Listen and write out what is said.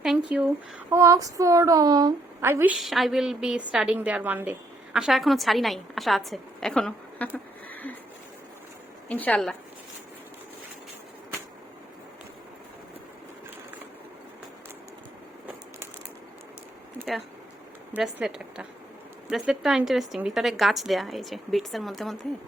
Thank you. Oh, Oxford, oh, I wish I will be studying there one day. আশা এখনো ছাড়ি নাই, আশা আছে এখনো, ইনশাআল্লাহ। এটা ব্রেসলেট একটা, ব্রেসলেটটা ইন্টারেস্টিং, ভিতরে গাছ দেয়া, এই যে বিটসের মধ্যে মধ্যে।